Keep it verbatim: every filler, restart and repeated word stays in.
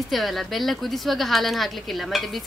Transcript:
ಕುದಿಸ್ತೇವಲ್ಲ, ಬೆಲ್ಲ ಕುದಿಸುವಾಗ ಹಾಲನ್ನು ಹಾಕ್ಲಿಕ್ಕಿಲ್ಲ, ಮತ್ತೆ ಬಿಸಿ.